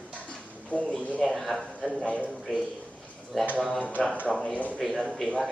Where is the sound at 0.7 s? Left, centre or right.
Right.